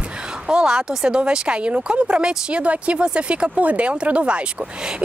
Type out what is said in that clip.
Olá, torcedor vascaíno. Como prometido, aqui você fica por dentro do Vasco.